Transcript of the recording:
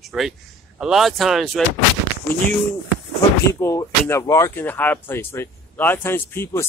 Right? A lot of times, right, when you put people in a rock and a hard place, right, a lot of times people